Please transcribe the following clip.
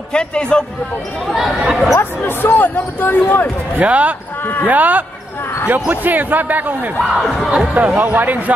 Kente's open. Watch the sword, number 31. Yup. Yup. Yo, put your hands right back on him. What the hell? Why didn't y'all?